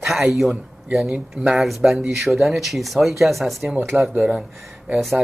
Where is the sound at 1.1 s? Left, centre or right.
Centre.